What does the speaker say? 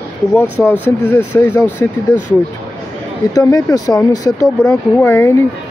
O Vauxhall 116 ao 118. E também, pessoal, no setor branco, Rua N,